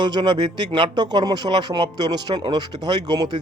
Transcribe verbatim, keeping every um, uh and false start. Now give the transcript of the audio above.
যোজনা ভিত্তিক নাট্য কর্মশালা সমাপ্তি অনুষ্ঠান অনুষ্ঠিত হয় গোমতী।